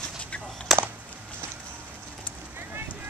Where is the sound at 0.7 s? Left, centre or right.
Centre.